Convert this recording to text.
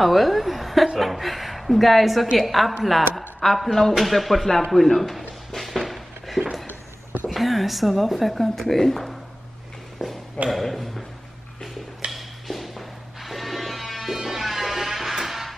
Oh, really? So. Guys, ok, app la. App la ouvè pòt la pou nou. Yeah, so lè w fèk antre. Alright.